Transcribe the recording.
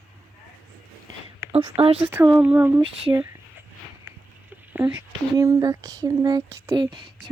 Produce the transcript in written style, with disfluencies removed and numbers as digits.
Of, arzu tamamlanmış ya. Ah, gireyim bakayım belki de.